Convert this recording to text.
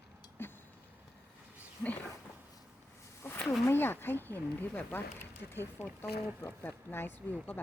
เนี่ยก็คือไม่อยากให้เห็นที่แบบว่าจะ take photo แบบ nice view ก็แบบ